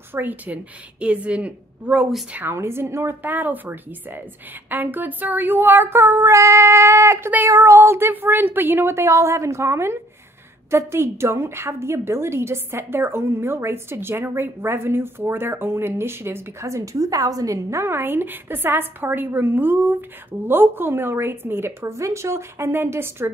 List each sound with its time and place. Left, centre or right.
0.1 s a woman's voice: right
2.3 s a woman's voice: right